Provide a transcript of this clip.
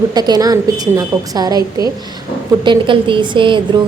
గుట్టకైనా అనిపించింది నాకు ఒకసారి అయితే. పుట్టెంటుకలు తీసే ఎదురు.